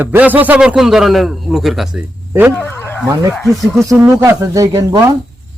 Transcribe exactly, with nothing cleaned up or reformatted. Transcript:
বেসস আবার কোন ধরনের লোকের কাছে? এই মানে কিছু কিছু লোক আছে যে কেনব।